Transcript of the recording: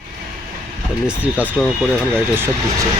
তো মিস্ত্রি কাজকর্ম করে এখন গাড়িটা স্টার্ট দিচ্ছে।